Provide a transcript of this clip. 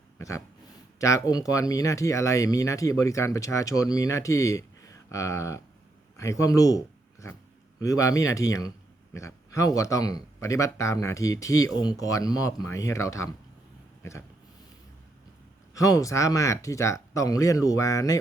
นะครับ จากองค์กรมีหน้าที่อะไร มีหน้าที่บริการประชาชน มีหน้าที่ ให้ความรู้นะครับ หรือว่ามีหน้าที่หยังนะครับเฮาก็ต้องปฏิบัติตามหน้าที่ที่องค์กรมอบหมายให้เราทำ นะครับ เฮาสามารถที่จะต้องเรียนรู้ว่าใน